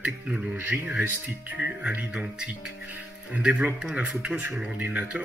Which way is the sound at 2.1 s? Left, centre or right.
Centre.